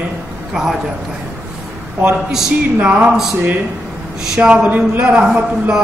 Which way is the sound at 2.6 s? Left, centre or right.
Right.